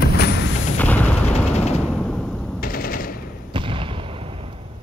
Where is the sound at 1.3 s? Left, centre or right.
Left.